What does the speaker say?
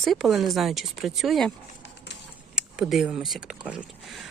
Сипала, не знаю, чи спрацює. Подивимося, як то кажуть.